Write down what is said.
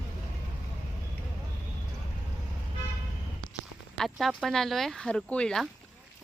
आता आपण आलो आहे हरकुळला.